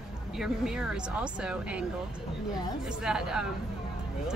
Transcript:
Your mirror is also angled. Yes. Is that